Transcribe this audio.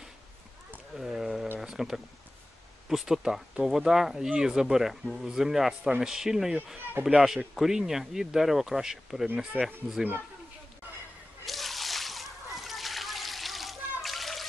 Скажімо так, пустота, то вода її забере. Земля стане щільною, обляже коріння і дерево краще перенесе зиму.